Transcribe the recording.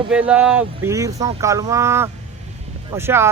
Vlog, Bhir song kalma.